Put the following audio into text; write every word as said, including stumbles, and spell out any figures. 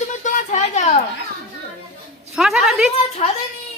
তুমি তোমার ছাড়া যাও। শশাটা দিচ্ছি। তোমার ছাড়েনি।